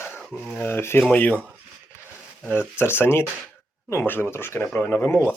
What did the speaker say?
Фірмою Церсаніт. Ну, можливо, трошки неправильна вимова.